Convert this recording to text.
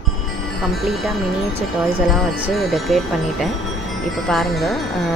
கம்ப்ளீட்டாக miniature toys எல்லாம் வச்சு டெக்கரேட் பண்ணிட்டேன். இப்போ பாருங்கள்.